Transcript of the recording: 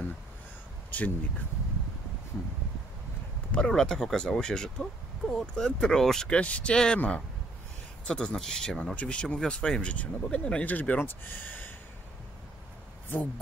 Czynnik. Po paru latach okazało się, że to kurde troszkę ściema. Co to znaczy ściema? No oczywiście mówię o swoim życiu, no bo generalnie rzecz biorąc w